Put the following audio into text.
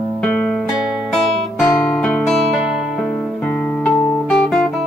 (no speech)